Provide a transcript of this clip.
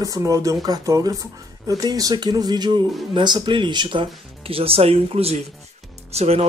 No Aldeão Cartógrafo. Eu tenho isso aqui no vídeo, nessa playlist, tá? Que já saiu, inclusive. Você vai na